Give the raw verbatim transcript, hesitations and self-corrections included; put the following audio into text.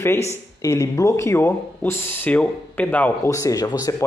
Fez? Ele bloqueou o seu pedal, ou seja, você pode